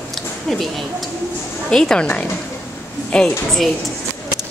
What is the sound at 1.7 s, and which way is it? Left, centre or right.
A woman's voice, centre.